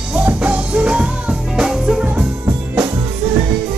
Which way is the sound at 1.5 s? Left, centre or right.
Centre.